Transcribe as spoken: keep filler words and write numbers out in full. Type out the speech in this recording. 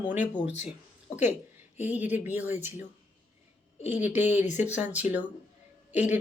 মনে পড়ছে, ওকে, এই ডেটে বিয়ে হয়েছিল, এই ডেটে রিসেপশান ছিল, এই ডেটে।